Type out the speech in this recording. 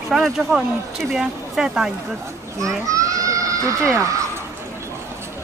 拴了之后，你这边再打一个结，就这样。